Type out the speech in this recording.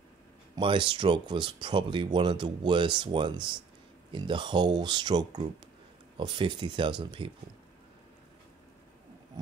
My stroke was probably one of the worst ones in the whole stroke group of 50,000 people.